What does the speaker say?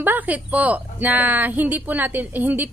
Bakit po na hindi po